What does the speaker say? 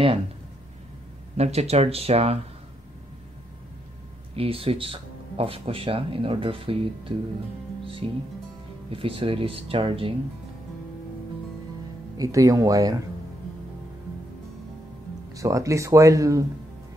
Ayan. Nagcha-charge siya. I-switch off ko siya in order for you to see if it's really charging. Ito yung wire. So at least while